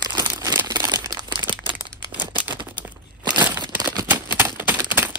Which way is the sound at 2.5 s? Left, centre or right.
Centre.